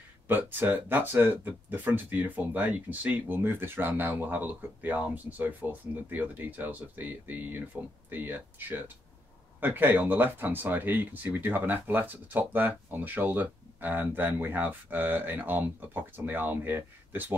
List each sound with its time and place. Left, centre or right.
0.3 s speech: right